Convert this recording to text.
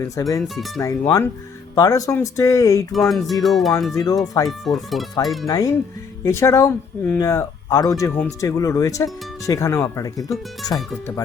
77691, Paras homestay 8101054459। এছাড়াও আরও যে হোমস্টেগুলো রয়েছে সেখানেও আপনারা কিন্তু ট্রাই করতে পারেন।